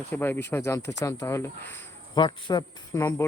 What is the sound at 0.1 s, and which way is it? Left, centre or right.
Speech, centre.